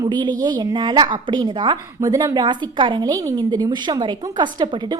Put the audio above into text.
முடியலையே என்னால் அப்படின்னு தான் மிதுனம் ராசிக்காரங்களே நீங்கள் இந்த நிமிஷம் வரைக்கும் கஷ்டப்பட்டுட்டு